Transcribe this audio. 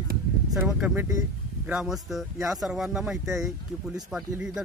सर्व कमिटी, ग्रामस्थ या सर्वांना माहिती आहे की पोलीस पाटील ही.